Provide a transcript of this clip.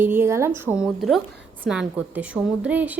বেরিয়ে গেলাম সমুদ্র স্নান করতে। সমুদ্রে এসে।